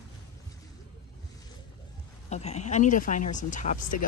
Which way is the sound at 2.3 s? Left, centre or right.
Centre.